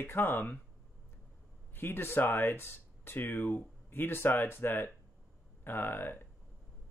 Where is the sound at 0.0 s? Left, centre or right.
Left.